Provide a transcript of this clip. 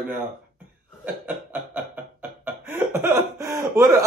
Now. What?